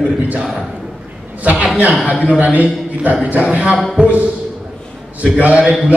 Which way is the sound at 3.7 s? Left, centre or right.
Centre.